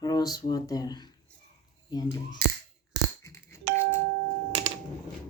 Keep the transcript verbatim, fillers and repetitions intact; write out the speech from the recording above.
Rose water. Yan guys.